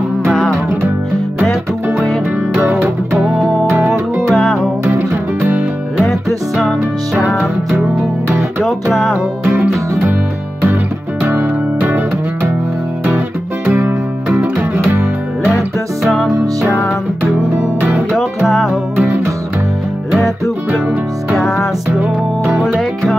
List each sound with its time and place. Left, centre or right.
3.7 s music: right
4.3 s music: centre
4.8 s music: right
5.9 s music: centre
8.6 s music: centre
11.2 s music: right
13.7 s music: right
16.0 s music: centre
17.7 s music: right
18.4 s music: centre
21.4 s music: centre
22.0 s music: right